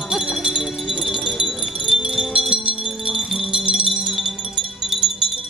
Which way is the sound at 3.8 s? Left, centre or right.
Centre.